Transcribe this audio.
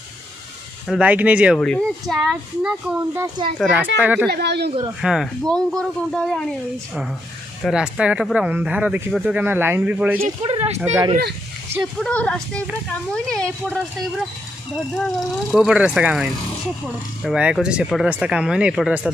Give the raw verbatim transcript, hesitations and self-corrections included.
ତାହେଲେ ବାଇକ୍ ନେଇ ଯିବାକୁ ପଡ଼ିବ। ଚାଟ୍ ନା କଣଟା? ତ ରାସ୍ତାଘାଟ- ଭାଉଜଙ୍କର। ହଁ। ବୋଉଙ୍କର କଣଟା ଆଣିବାକୁ। ଓହୋ, ତ ରାସ୍ତାଘାଟ ପୁରା ଅନ୍ଧାର ଦେଖିପାରୁଥିବ, କାହିଁକିନା ଲାଇନ୍ ବି ପଳେଇଛି। ସେପଟ ରାସ୍ତା ଗାଡ଼ି ପୁରା, ସେପଟ ରାସ୍ତା ପୁରା କାମ ହେଇନି, ଏପଟ ରାସ୍ତା ପୁରା ଧଡ଼ ଧଡ଼। କୋଉ ପଟ ରାସ୍ତା କାମ ହେଇନି? ସେପଟ। ତ ଭାଇ କହୁଛି ସେପଟ ରାସ୍ତା କାମ ହେଇନି, ଏପଟ ରାସ୍ତା।